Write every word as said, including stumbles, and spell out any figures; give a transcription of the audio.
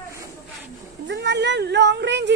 ഇത് നല്ല long range.